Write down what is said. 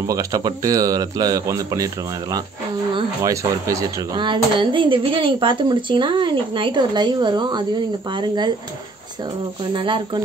ரொம்ப கஷ்டப்பட்டு ஒரு இடத்துல உட்காந்து பண்ணிகிட்ருக்கோம். இதெல்லாம் வாய்ஸ் ஓவர் பேசிகிட்டு இருக்கோம். அது வந்து இந்த வீடியோ நீங்கள் பார்த்து முடிச்சிங்கன்னா இன்றைக்கி நைட் ஒரு லைவ் வரும், அதையும் நீங்கள் பாருங்கள். ஸோ கொஞ்சம் நல்லாயிருக்கும்.